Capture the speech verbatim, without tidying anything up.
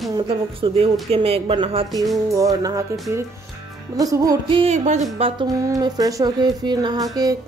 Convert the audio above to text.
मतलब सुबह उठ के मैं एक बार नहाती हूँ और नहा के फिर मतलब सुबह उठ के एक बार जब बाथरूम में फ्रेश होके फिर नहा के।